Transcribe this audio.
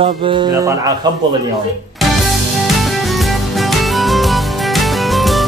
إذا طالعه خبل اليوم.